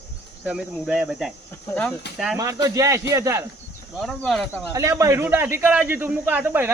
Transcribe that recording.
તમે તો મુડાયા બધા. માર તો જ્યાં 80,000. બરોબર તમારે. અલ્યા, બૈરું દાઢી કરાવી તું મુકા, આ તો બૈરા.